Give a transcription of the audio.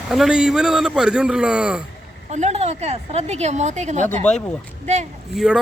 അല്ലാണ്ട് ഇവനെ നല്ല പരിചയമുണ്ടല്ലോ. ഒന്നുകൊണ്ട് നോക്ക, ശ്രദ്ധിക്കുക, മുഖത്തേക്ക് നോക്ക. ഞാൻ ദുബായ് പോവാ. ദേ. ഈടാ.